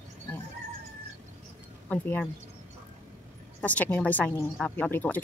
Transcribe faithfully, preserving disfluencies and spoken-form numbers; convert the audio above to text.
Ayan. Confirm. Tapos check nyo yung by signing up, you agree to.